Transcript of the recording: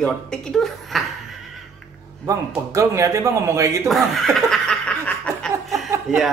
Antibiotik itu. Bang, pegel ngeliatnya Bang ngomong kayak gitu, Bang. Iya.